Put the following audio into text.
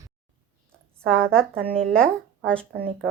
சாதா தண்ணியில் வாஷ் பண்ணிக்கோ.